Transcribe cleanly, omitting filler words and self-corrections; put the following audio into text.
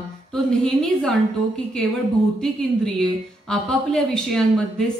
तो नेहमी जाणतो की केवळ भौतिक इंद्रिये आपापल्या विषयांमध्ये.